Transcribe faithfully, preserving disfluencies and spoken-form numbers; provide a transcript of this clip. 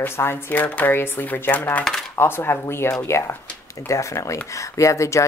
Signs here, Aquarius, Libra, Gemini. Also have Leo, yeah, definitely. We have the Judge.